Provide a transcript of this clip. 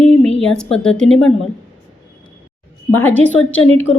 नेहमी याच पद्धतीने बनवाल. भाजी स्वच्छ नीट करून.